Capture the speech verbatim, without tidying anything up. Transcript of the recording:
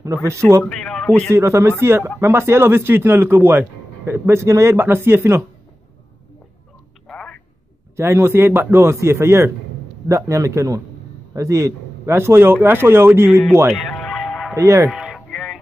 You know, for show up, pussy, that's what I see it. Remember, say you love the street, you know, little boy. Basically, you know, your head back not safe, you know. I know, say your head back down safe, you hear? That me I make you know. I see it. I show you, I show you how we deal with boy. You hear?